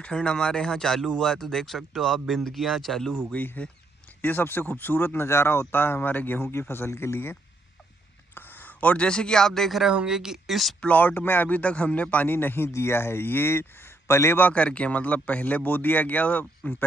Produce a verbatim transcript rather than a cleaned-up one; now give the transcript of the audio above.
ठंड हमारे यहाँ चालू हुआ है तो देख सकते हो आप, बिंदगियाँ चालू हो गई है। ये सबसे खूबसूरत नज़ारा होता है हमारे गेहूं की फसल के लिए। और जैसे कि आप देख रहे होंगे कि इस प्लॉट में अभी तक हमने पानी नहीं दिया है। ये पलेवा करके, मतलब पहले बो दिया गया।